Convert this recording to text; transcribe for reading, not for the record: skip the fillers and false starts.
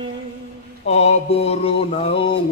Ọ bụrụ na o.